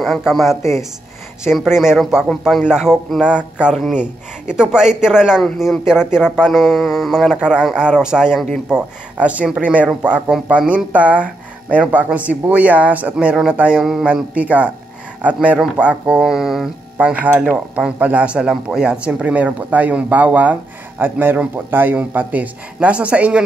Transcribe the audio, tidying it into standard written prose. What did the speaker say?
Ang kamatis. Siyempre, mayroon po akong panglahok na karne. Ito pa ay tira lang, yung tira-tira pa nung mga nakaraang araw, sayang din po. At siyempre, mayroon po akong paminta, mayroon po akong sibuyas, at mayroon na tayong mantika. At mayroon po akong panghalo, pangpalasa lang po yan. Siyempre, mayroon po tayong bawang at mayroon po tayong patis. Nasa sa inyo.